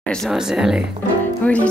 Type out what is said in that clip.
It's so silly. What are you